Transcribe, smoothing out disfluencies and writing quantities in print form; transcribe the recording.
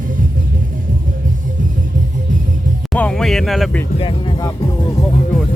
มองไม่เห็น Arabic dance นะครับ อยู่คงอยู่